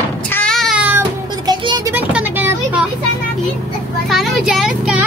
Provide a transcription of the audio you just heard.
Ciao! Kasi di ba ikaw naghanap ko? Sana ma-jealous ka.